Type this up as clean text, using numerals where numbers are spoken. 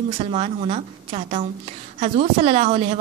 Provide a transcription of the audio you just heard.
मुसलमान होना चाहता हूँ। हज़ूर सल्लल्लाहु अलैहि।